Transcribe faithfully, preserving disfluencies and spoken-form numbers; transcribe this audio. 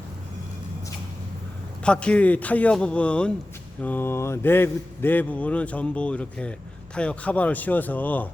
바퀴 타이어 부분, 어, 내, 내 부분은 전부 이렇게 타이어 카바를 씌워서.